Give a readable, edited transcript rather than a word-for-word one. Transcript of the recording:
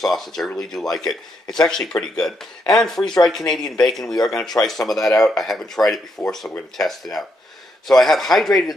Sausage. I really do like it. It's actually pretty good. And freeze-dried Canadian bacon. We are going to try some of that out. I haven't tried it before, so we're going to test it out. So I have hydrated